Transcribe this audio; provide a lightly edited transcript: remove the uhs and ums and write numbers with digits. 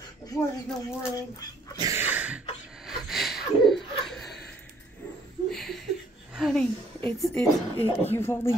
What in the world? Honey, you've only